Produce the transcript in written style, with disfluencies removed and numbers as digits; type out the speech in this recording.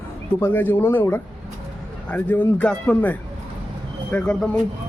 दुपारी काय जेवलो नाही एवढा आणि जेवण जात पण नाही, त्याकरता मग.